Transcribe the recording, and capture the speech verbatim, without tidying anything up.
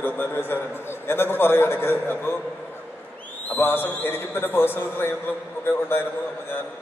ഇരുപത്തിനാല് വയസ്സാണ് എന്നൊക്കെ പറയും ഇടയ്ക്ക്. അപ്പോൾ അപ്പൊ ആ സമയം എനിക്ക് പിന്നെ പേഴ്സണൽ ട്രെയിനറും ഒക്കെ ഉണ്ടായിരുന്നു. അപ്പൊ ഞാൻ.